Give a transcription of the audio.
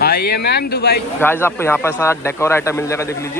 आइए ma'am Dubai. Guys आपको यहाँ पर सारा डेकोर आइटम मिल जाएगा, देख लीजिए।